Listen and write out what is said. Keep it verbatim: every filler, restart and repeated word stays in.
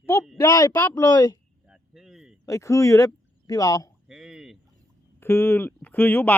ปุ๊บได้ปั๊บเลย จัดที่ เฮ้ยคืออยู่ได้พี่บ่าว ที่ คือคืออยู่บา